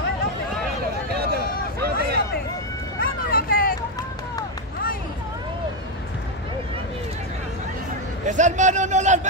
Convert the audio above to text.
Esas manos no las